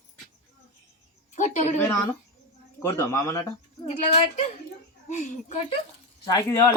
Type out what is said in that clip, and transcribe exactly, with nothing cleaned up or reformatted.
కొట్టు ఒకటి. ఎటుపోయినాను కొడతావు మామన్నట. ఇట్లా కొట్టు కొట్టు. షాకి తేవాలి.